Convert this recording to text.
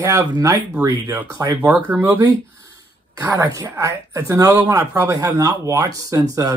Have Nightbreed, a Clive Barker movie. God, it's another one I probably have not watched since